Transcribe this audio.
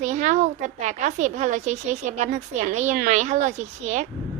4 5 6 7 8 9 10ฮัลโหลเช็คเช็คเช็คบันทึกเสียงได้ยินไหมฮัลโหลเช็คเช็ค